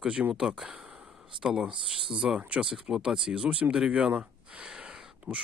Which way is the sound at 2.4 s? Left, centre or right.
Right.